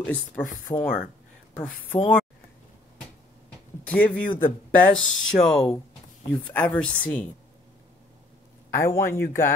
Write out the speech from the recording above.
Is to perform. Perform. Give you the best show you've ever seen. I want you guys.